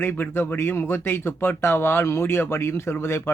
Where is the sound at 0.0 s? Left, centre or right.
Left.